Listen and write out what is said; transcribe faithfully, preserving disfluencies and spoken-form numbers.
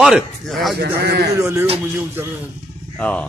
يا حاج ده إحنا بنقول ولا يوم من يوم زمان. آه.